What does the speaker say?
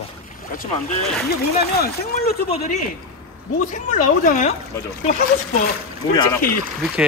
다치면 안 돼. 이게 뭐냐면 생물 유튜버들이 뭐 생물 나오잖아요? 맞아. 그럼 하고 싶어. 몸이 안 아파. 이렇게.